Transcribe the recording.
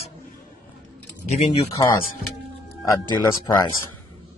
Giving you cars at dealer's price.